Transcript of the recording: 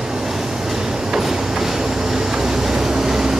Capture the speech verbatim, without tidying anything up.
(no speech)